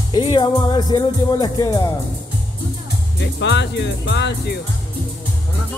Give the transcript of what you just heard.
Y vamos a ver si el último les queda. Despacio, despacio.